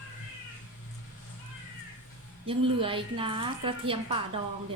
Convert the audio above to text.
ยังเหลืออีกนะ กระเทียมป่าดองเดี๋ยว